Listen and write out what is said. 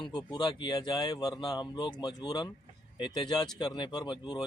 को पूरा किया जाए, वरना हम लोग मजबूरन एहतजाज करने पर मजबूर हो।